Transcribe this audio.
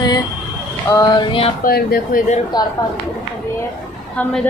और यहाँ पर देखो इधर कार पार्किंग सभी है। हम इधर।